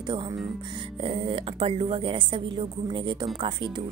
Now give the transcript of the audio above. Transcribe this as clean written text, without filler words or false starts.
तो हम पल्लू वगैरह सभी लोग घूमने गए, तो हम काफ़ी दूर।